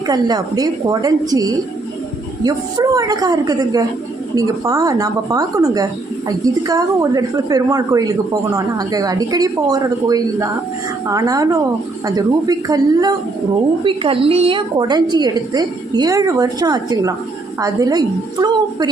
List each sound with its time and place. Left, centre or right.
0.1 s speech: centre